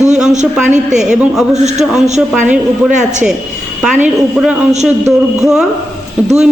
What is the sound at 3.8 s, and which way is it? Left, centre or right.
Speech, centre.